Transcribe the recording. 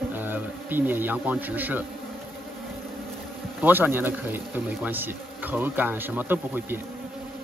避免阳光直射，多少年都可以，都没关系，口感什么都不会变。